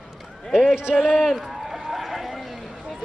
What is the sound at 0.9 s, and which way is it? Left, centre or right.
Speech, left.